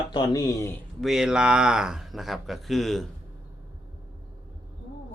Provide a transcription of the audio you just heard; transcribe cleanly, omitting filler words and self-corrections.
ตอนนี้เวลานะครับก็คือ